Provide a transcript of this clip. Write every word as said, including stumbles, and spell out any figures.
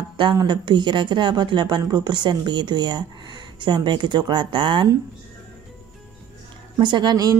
Matang lebih kira-kira apa delapan puluh persen begitu ya, sampai kecoklatan. Masakan ini.